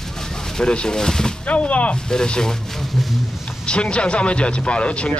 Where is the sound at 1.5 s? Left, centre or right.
Left.